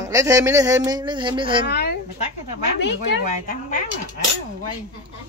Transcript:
Lấy thêm đi, lấy thêm đi, lấy thêm, lấy thêm. Mày tắt cái tao bán, mày quay hoài tao không bán mà ở mày quay.